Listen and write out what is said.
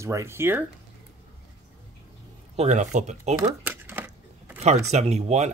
Right here. We're going to flip it over. Card 71.